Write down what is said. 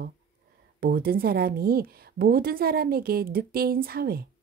모든 사람이 모든 사람에게 늑대인 사회.